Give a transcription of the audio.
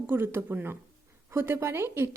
গুরুত্বপূর্ণ। হতে পারে।